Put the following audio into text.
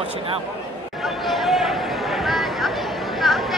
Watch it now.